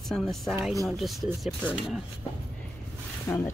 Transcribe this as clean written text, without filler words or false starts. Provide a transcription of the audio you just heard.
On the side, no, just a zipper on the